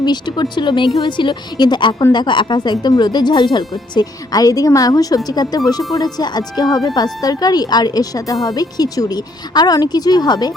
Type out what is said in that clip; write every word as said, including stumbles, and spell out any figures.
বৃষ্টি পড়ছিল, মেঘ হয়েছিল, কিন্তু এখন দেখো আকাশ একদম রোদে ঝলঝল করছে। আর এদিকে মা এখন সবজি কাটতে বসে পড়েছে। আজকে হবে পাঁচ তরকারি, আর এর সাথে হবে খিচুড়ি, আর অনেক কিছুই হবে।